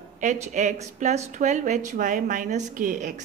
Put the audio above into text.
Hx plus 12hy minus kx.